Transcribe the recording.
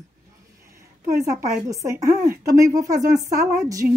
Pois a paz do Senhor. Ah, também vou fazer uma saladinha.